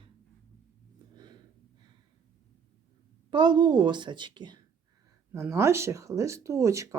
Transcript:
Полосочки на наших листочках.